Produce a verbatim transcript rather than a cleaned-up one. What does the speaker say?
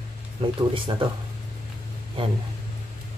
May tulis na to. Yan.